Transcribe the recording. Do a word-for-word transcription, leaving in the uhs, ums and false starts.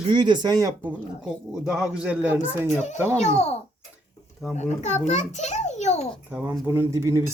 Büyü de sen yap. Bu, daha güzellerini sen yap, tamam mı? Tamam, bunun, bunun, Kapatıyor. Tamam, bunun dibini bir.